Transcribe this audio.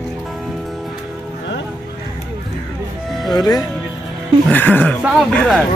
अरे साफ दिख रहा है।